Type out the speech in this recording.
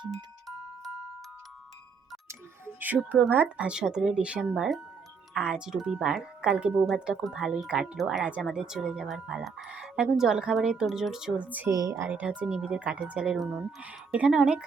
কিন্তু। সুপ্রভাত, আজ 17ই ডিসেম্বর, আজ রবিবার। কালকে বৌভাতটা খুব ভালোই কাটলো আর আজ আমাদের চলে যাওয়ার পালা। এখন জলখাবারের তোড়জোড় চলছে। আর এটা হচ্ছে নিবিড়ের কাঠের জালের উনুন। এখানে অনেক।